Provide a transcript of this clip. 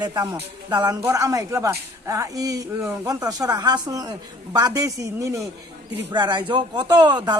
Tamo dalan gor amai klaba i Gontasora hasung bade si nini Tripura raijo koto.